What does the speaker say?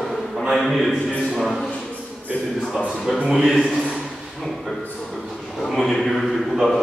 она имеет здесь на этой дистанции. Поэтому лезть, ну, как многие привыкли куда-то.